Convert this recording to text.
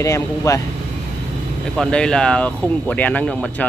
Em cũng về. Thế còn đây là khung của đèn năng lượng mặt trời.